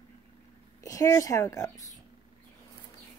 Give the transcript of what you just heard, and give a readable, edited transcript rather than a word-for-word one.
Here's how it goes.